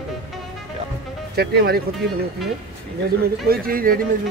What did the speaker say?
चटनी हमारी खुद की बनी होती है, रेडीमेड कोई चीज़ रेडीमेड।